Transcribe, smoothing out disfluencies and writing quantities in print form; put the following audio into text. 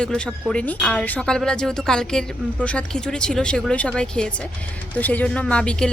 এগুলো সব করে নিই। আর সকালবেলা যেহেতু কালকের প্রসাদ খিচুড়ি ছিল সেগুলোই সবাই খেয়েছে, তো সেই জন্য মা বিকেলে।